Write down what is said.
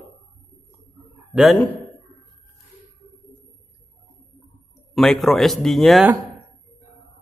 Dan micro SD-nya.